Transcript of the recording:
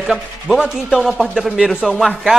Vamos aqui então na partida primeiro só marcar.